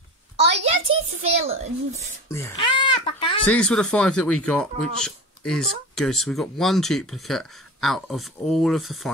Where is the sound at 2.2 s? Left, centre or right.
Centre.